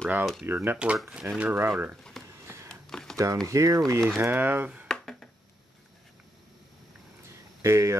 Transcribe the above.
Route, your network, and your router. Down here we have a